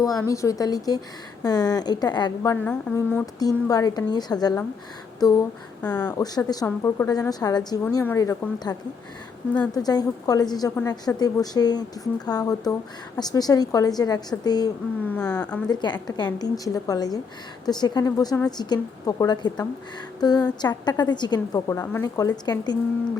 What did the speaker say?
তো আমি চৈতালিকে এটা একবার না, আমি মোট তিনবার এটা নিয়ে সাজালাম। তো ওর সাথে সম্পর্কটা যেন সারা জীবনই আমার এরকম থাকে। না তো যাই হোক, কলেজে যখন একসাথে বসে টিফিন খাওয়া হতো, আর স্পেশালি কলেজের একসাথে আমাদের একটা ক্যান্টিন ছিল কলেজে, তো সেখানে বসে আমরা চিকেন পকোড়া খেতাম। তো 4 টাকাতে চিকেন পকোড়া, মানে কলেজ ক্যান্টিন।